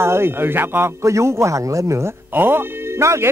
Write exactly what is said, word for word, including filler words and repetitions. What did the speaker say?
ơi. Ừ sao con? Có vú của Hằng lên nữa. Ủa, nó vậy.